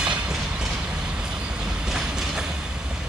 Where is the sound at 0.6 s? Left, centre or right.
Centre.